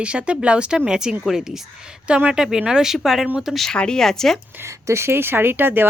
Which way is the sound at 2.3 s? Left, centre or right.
Centre.